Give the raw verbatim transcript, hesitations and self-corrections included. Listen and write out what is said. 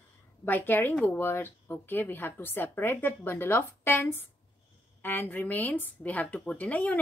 By carrying over, okay, we have to separate that bundle of tens and remains we have to put in a unit.